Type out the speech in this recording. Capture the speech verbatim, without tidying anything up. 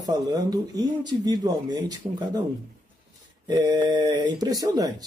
Falando individualmente com cada um. É impressionante.